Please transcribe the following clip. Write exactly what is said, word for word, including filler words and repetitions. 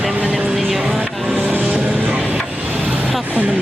오랜만에 오는 영화관. 팝콘은.